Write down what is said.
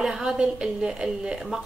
هذا المقطع.